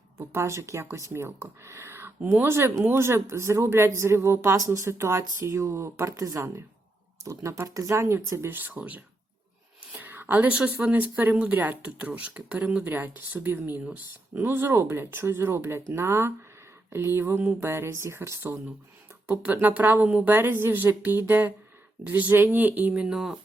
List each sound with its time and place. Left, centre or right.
0.2 s speech: right
4.5 s speech: right
4.9 s speech: right
8.5 s speech: right
19.6 s speech: right
23.0 s speech: centre